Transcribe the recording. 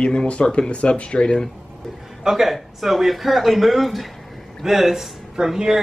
And then we'll start putting the substrate in. Okay, so we have currently moved this from here.